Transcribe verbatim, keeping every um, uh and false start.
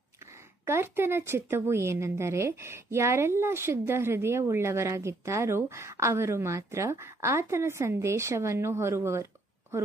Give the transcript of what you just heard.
ಕರ್ತನ ಚಿತ್ತವು ಏನೆಂದರೆ, ಯಾರೆಲ್ಲ ಶುದ್ಧ ಹೃದಯವುಳ್ಳವರಾಗಿದ್ದಾರೋ ಅವರು ಮಾತ್ರ ಆತನ ಸಂದೇಶವನ್ನು ಹೊರುವವರು.